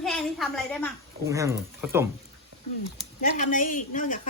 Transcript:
แห้งนี่ทำอะไรได้มั่ง กุ้งแห้งข้าวต้ม แล้วทำอะไรอีกนอกจาก